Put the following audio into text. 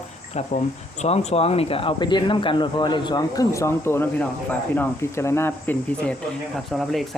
ครับผม22นี่ก็เอาไปเด่นน้ำกันรถพอเลข2ครึ่ง2ตัวเนาะพี่น้องฝากพี่น้องพิจารณาเป็นพิเศษครับสำหรับเลข